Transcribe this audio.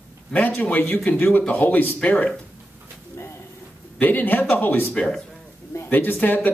Imagine what you can do with the Holy Spirit. Amen. They didn't have the Holy Spirit. Amen. They just had the